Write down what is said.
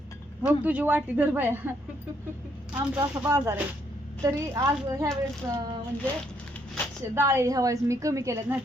हो, तुझी वाटी धर बाया. आमचा असा बाजार आहे. तरी आज ह्या वेळेस म्हणजे डाळी ह्या वेळेस मी कमी केल्यात नाही.